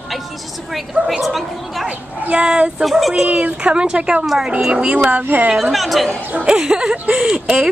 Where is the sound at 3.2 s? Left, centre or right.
Right.